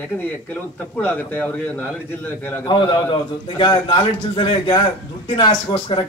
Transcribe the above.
ಯಾಕಂದ್ರೆ ಕೆಲವೊಂದು ತಪ್ಪುಗಳಾಗುತ್ತೆ, ಅವ್ರಿಗೆ ನಾಲೆಡ್ಜ್ ಇಲ್ಲದೆ ಫೇಲ್ ಆಗುತ್ತೆ. ಹೌದೌದೌದು. ಈಗ ನಾಲೆಡ್ಜ್ ಇಲ್ದಲೆ ಈಗ ದುಡ್ಡಿನ ಆಸೆಗೋಸ್ಕರ.